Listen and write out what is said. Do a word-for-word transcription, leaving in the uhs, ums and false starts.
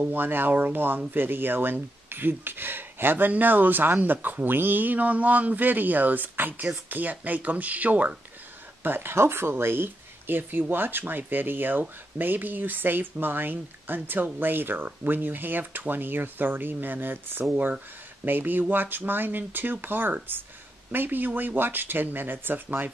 One hour long video, and heaven knows I'm the queen on long videos. I just can't make them short. But hopefully, if you watch my video, maybe you save mine until later when you have twenty or thirty minutes, or maybe you watch mine in two parts. Maybe you only watch ten minutes of my